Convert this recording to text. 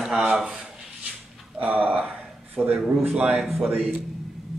Have for the roof line for the